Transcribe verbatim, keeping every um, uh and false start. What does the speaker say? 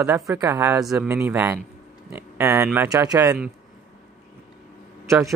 South Africa has a minivan, and my chacha and chacha.